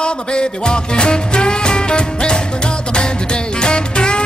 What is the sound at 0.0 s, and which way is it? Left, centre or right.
Music, left.